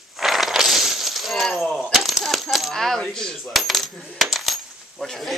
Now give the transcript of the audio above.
Oh. Aw, never mind, you could've Ouch. just left it. Watch your.